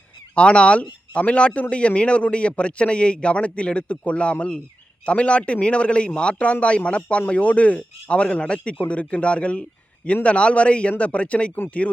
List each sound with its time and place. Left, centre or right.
0.3 s a man's voice: left